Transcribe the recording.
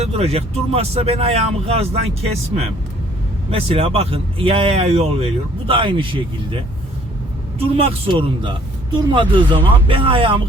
Duracak. Durmazsa ben ayağımı gazdan kesmem. Mesela bakın, yayaya yol veriyor. Bu da aynı şekilde. Durmak zorunda. Durmadığı zaman ben ayağımı